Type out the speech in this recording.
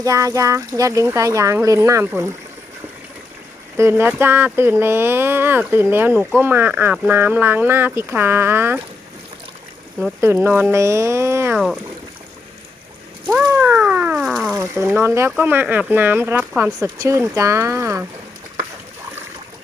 อย่าอย่าอย่าดึงสายยางเล่นน้ำผุน ตื่นแล้วจ้าตื่นแล้ว ตื่นแล้วหนูก็มาอาบน้ำล้างหน้าสิคะ หนูตื่นนอนแล้ว ว้าว ตื่นนอนแล้วก็มาอาบน้ำรับความสดชื่นจ้า